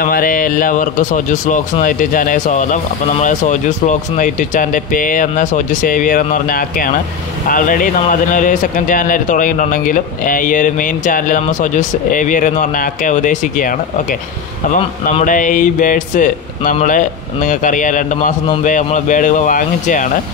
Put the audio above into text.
മാരെ എല്ലാവർക്കും സോജൂസ് വ്ലോഗ്സ് എന്ന യൂട്യൂബ് ചാനലിലേക്ക് സ്വാഗതം. അപ്പോൾ നമ്മൾ സോജൂസ് വ്ലോഗ്സ് എന്ന യൂട്യൂബ് ചാനലിന്റെ പേര് എന്ന സോജു സേവിയർ എന്ന് പറഞ്ഞ ആക്കയാണ്. ആൾറെഡി നമ്മൾ അതിനൊരു സെക്കൻഡ് ചാനലായിട്ട് തുടങ്ങിയിട്ടുണ്ടെങ്കിലും ഈ ഒരു മെയിൻ ചാനൽ നമ്മൾ സോജു സേവിയർ എന്ന് പറഞ്ഞ ആക്കെ ഉദ്ദേശിക്കുകയാണ്. ഓക്കെ, അപ്പം നമ്മുടെ ഈ ബേഡ്സ് നമ്മൾ നിങ്ങൾക്കറിയാം, 2 മാസം മുമ്പേ നമ്മൾ ബേഡുകൾ വാങ്ങിച്ചതാണ്.